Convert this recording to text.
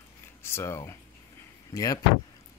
So, yep.